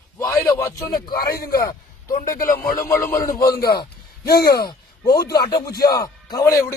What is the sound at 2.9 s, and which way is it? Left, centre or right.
Speech, left.